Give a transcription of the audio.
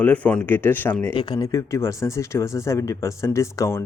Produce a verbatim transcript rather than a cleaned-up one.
মলের ফ্রন্ট গেটের সামনে। এখানে fifty percent, sixty percent, seventy percent discount.